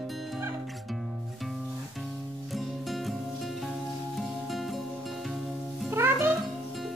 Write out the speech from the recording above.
Grabe!